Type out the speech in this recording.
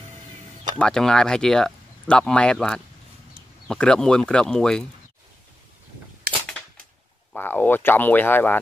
បាទចម្ងាយប្រហែលជា10ម៉ែត្របាទមួយគ្រាប់មួយមួយគ្រាប់មួយបាទអូចំមួយហើយបាទ។